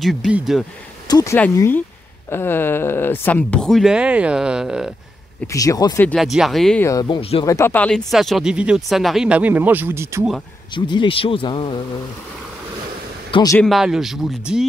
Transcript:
Du bide toute la nuit, ça me brûlait. Et puis j'ai refait de la diarrhée. Bon, je devrais pas parler de ça sur des vidéos de Sanary, mais oui, mais moi je vous dis tout, hein. Je vous dis les choses. Hein. Quand j'ai mal, je vous le dis.